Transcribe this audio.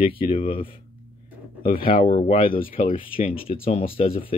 Indicative of how or why those colors changed. It's almost as if they